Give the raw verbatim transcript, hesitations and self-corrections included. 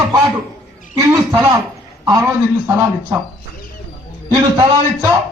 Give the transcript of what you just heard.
పాటు ఇల్లు స్థలాలు, ఆ రోజు ఇల్లు స్థలాలు ఇచ్చాం, ఇల్లు స్థలాలు ఇచ్చాం.